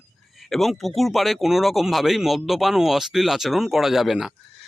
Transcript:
এবং পুকুর পাড়ে কোনো রকমভাবেই মদ্যপান ও অশ্লীল আচরণ করা যাবে না।